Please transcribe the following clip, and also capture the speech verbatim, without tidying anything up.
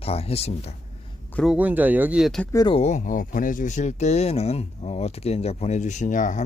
다 했습니다. 그리고 이제 여기에 택배로 어, 보내주실 때에는 어, 어떻게 이제 보내주시냐.